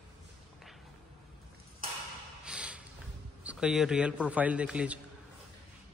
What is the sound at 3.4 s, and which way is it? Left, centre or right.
A man's voice, centre.